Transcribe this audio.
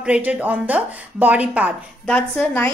On the body part. That's a nice.